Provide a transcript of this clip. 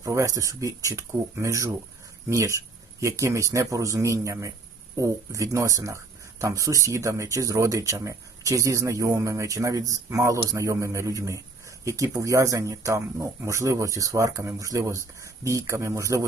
Провести собі чітку межу між якимись непорозуміннями у відносинах там з сусідами, чи з родичами, чи зі знайомими, чи навіть з малознайомими людьми, які пов'язані там, ну, можливо, зі сварками, можливо, з бійками, можливо,